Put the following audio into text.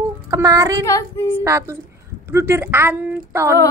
Kemarin status Bruder Anton.